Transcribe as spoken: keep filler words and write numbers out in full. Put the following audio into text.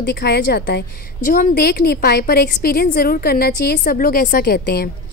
दिखाया जाता है, जो हम देख नहीं पाए, पर एक्सपीरियंस ज़रूर करना चाहिए, सब लोग ऐसा कहते हैं।